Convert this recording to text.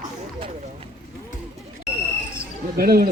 Madam.